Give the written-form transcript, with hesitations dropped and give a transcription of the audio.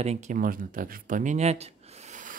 Старенький, можно также поменять.